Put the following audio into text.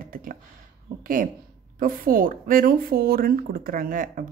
எடுத்துக்கலாம். ஓகே, இப்போ 4, வெறும் 4ன்னு கொடுக்குறாங்க.